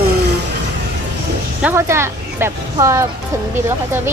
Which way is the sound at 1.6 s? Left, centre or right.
Centre.